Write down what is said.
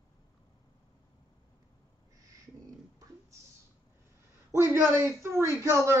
Shane Prince. We've got a three-color.